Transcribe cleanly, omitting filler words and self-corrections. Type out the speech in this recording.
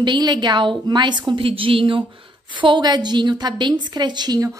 Bem legal, mais compridinho, folgadinho, tá bem discretinho.